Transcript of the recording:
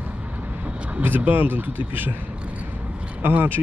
Widzę Bandon tutaj pisze. Aha, czyli